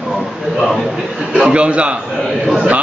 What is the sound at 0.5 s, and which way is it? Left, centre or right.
Speech, centre.